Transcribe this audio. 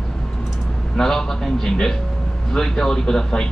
長岡天神です。続いてお降りください。